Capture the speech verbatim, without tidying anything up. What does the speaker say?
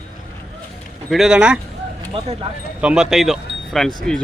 ಬಿಡೋದಣ್ಣ? ತೊಂಬತ್ತೈದು. ಫ್ರೆಂಡ್ಸ್, ಈ.